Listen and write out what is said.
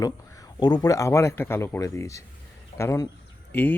ওর উপরে আবার একটা কালো করে দিয়েছে, কারণ এই।